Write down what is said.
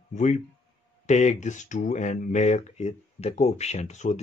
We take this 2 and make it the coefficient. So